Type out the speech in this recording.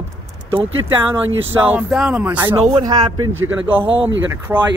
Don't get down on yourself. No, I'm down on myself. I know what happened. You're going to go home. You're going to cry.